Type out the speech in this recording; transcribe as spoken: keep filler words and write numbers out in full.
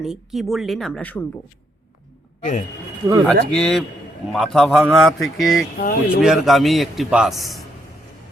কি বললেন আমরা শুনবো। আজকে মাথাভাঙা থেকে কুচবিহারগামী একটি বাস।